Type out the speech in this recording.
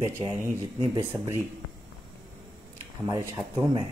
बेचैनी, जितनी बेसब्री हमारे छात्रों में।